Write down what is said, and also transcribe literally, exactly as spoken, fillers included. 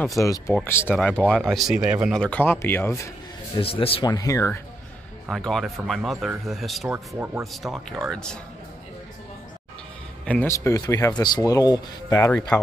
Of those books that I bought, I see they have another copy of, is this one here. I got it for my mother, the Historic Fort Worth Stockyards. In this booth, we have this little battery powered